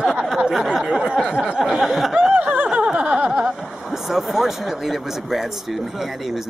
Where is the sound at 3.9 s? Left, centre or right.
Centre.